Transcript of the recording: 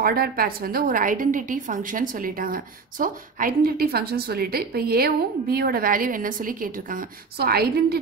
Order pairs வந்து ஒரு identity function சொல்லிட்டாங்க. So identity function சொல்லிட்டு இப்போ ஏவும் பியோட வேல்யூ என்ன சொல்லி கேட்டிருக்காங்க. So identity